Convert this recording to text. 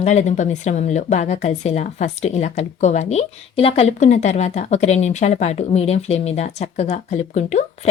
బంగాళదుంప మిశ్రమంలో బాగా కలిసేలా ఫస్ట్ ఇలా కలుపుకోవాలి. ఇలా కలుపుకున్న తర్వాత ఒక 2 నిమిషాల పాటు మీడియం ఫ్లేమ్ మీద చక్కగా కలుపుకుంటూ ఫ్రై.